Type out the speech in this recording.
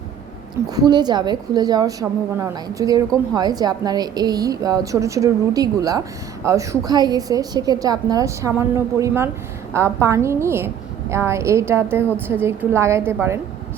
খুলে যাবে, খুলে যাওয়ার সম্ভাবনাও নাই। যদি এরকম হয় যে আপনার এই ছোট ছোট রুটিগুলা শুকায় গেছে, সেক্ষেত্রে আপনারা সামান্য পরিমাণ পানি নিয়ে এইটাতে হচ্ছে যে একটু লাগাইতে পারেন।